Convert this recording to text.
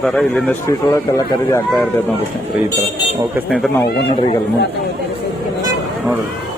ಇಲ್ಲಿಂದ ಸ್ಟ್ರೀಟ್ ಒಳಗೆ ಎಲ್ಲ ಖರೀದಿ ಆಗ್ತಾ ಇರ್ತೈತೆ ನೋಡ್ರಿ ಸ್ನೇಹಿತರೆ ಈ ಥರ. ಓಕೆ ಸ್ನೇಹಿತರೆ, ನಾವು ಹೋಗೋಣ ನೋಡ್ರಿ ಈಗ ಅಲ್ಲಿ ಮುಂದೆ ನೋಡ್ರಿ.